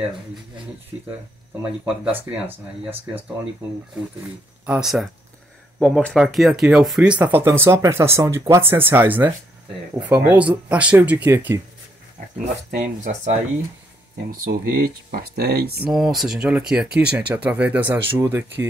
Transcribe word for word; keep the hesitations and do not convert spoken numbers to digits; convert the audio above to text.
E a gente fica tomando de conta das crianças, né? E as crianças estão ali com o culto ali. Ah, certo. Bom, mostrar aqui, aqui é o freezer, tá faltando só uma prestação de quatrocentos reais, né? É, o famoso, tá cheio de quê aqui? Aqui nós temos açaí, temos sorvete, pastéis. Nossa, gente, olha aqui, aqui, gente, através das ajudas que